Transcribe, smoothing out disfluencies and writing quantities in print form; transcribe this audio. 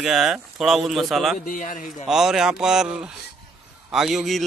गया है थोड़ा बहुत मसाला। और यहाँ पर आगी उगी।